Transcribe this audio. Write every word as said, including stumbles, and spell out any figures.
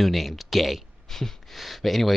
New names, gay. But anyway.